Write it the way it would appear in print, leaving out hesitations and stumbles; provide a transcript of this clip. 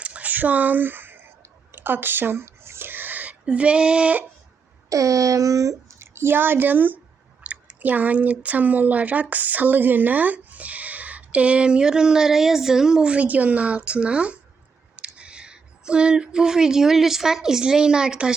Şu an akşam ve yarın, yani tam olarak salı günü yorumlara yazın bu videonun altına. Bu videoyu lütfen izleyin arkadaşlar.